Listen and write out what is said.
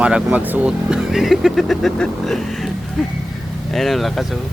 Para ako magsuot. Ayan ang lakas oh.